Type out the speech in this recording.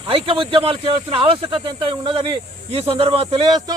ఐక్య ఉద్యమాలు చేయాల్సిన ఆవశ్యకత ఎంత ఉన్నదని ఈ సందర్భంగా తెలియజేస్తూ.